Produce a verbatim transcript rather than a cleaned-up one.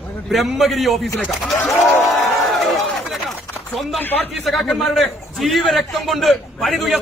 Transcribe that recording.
ബ്രഹ്മഗിരി ഓഫീസിലേക്കാണ്. ബ്രഹ്മഗിരി ഓഫീസിലേക്കാണ്. സ്വന്തം പാർട്ടി സഖാക്കന്മാരുടെ ജീവരക്തം കൊണ്ട് പണിതുയർത്തിയ.